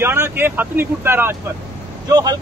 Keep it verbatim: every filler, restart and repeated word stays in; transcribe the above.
हरियाणा के हथनीकुंड बैराज पर, जो हल्का।